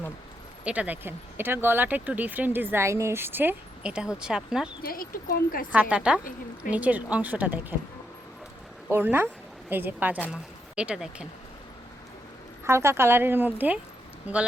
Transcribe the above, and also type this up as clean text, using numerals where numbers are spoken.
এটা দেখেন, এটার গলাটা একটু ডিফারেন্ট ডিজাইনে এসছে। এটা হচ্ছে আপনার একটু কম কাজ, হাতাটা, নিচের অংশটা দেখেন, ওড়না, এই যে পাজামা। এটা দেখেন হালকা কালারের মধ্যে গলা।